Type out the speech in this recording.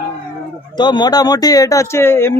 তো মোটামুটি এটা হচ্ছে।